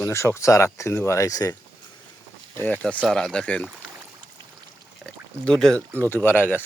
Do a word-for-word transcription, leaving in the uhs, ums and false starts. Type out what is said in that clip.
মানে সব চারার থিনে বাড়াইছে। এই একটা চারা দেখেন, দুটো লতি বাড়ায় গেছে।